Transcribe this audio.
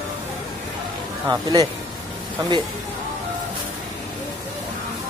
Ha, pilih. Ambil.